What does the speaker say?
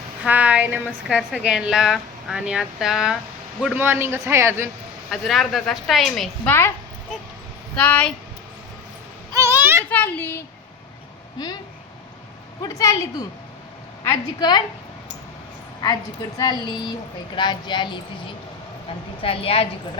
हाय, नमस्कार सगळ्यांना. आणि आता गुड मॉर्निंगच आहे अजून. अजून अर्धा तास टाइम आहे. बाय, काय, कुठे चालली? हम्म? कुठे चालली तू? आजीकड, आजीकड चालली. हो का, इकडं आजी आली तुझी आणि ती चालली आजीकड.